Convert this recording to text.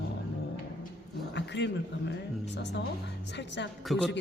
뭐 아크릴 물감을 써서 살짝 그것.